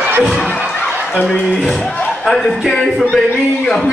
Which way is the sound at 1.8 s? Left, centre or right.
Left.